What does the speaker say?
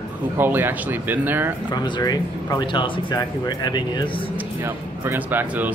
Who probably actually been there. From Missouri. Probably tell us exactly where Ebbing is. Yep. Bring us back to those